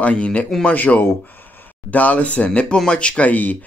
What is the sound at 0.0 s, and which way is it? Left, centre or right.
Speech, left.